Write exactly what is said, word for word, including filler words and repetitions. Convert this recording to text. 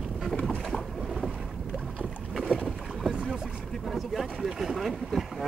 J'étais sûr, c'est que c'était pas la cigarette, tu l'as fait.